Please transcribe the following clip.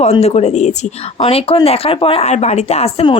বন্ধ করে দিয়েছি। অনেকক্ষণ দেখার পর আর বাড়িতে আসতে মন।